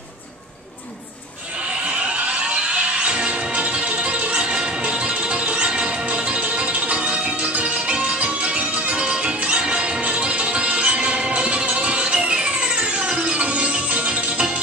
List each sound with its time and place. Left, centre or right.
1.9 s music: right